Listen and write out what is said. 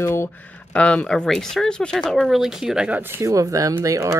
Erasers, which I thought were really cute. I got two of them. They are